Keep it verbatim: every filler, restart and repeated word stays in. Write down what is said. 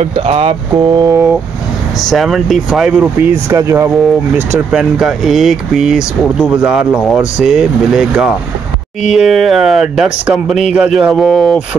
आपको seventy five rupees का जो है वो मिस्टर पेन का एक पीस उर्दू बाज़ार लाहौर से मिलेगा। ये डक्स कंपनी का जो है वो।